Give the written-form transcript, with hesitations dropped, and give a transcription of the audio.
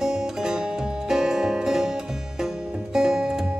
(no speech)